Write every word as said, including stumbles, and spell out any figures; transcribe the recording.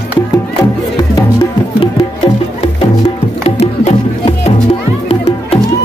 (no speech)